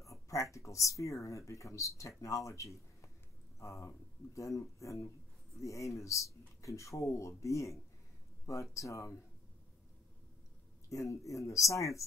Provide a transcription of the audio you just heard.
a practical sphere and it becomes technology. Then the aim is control of being. But in the science,